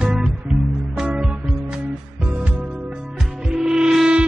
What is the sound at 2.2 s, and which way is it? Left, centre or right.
Music, right.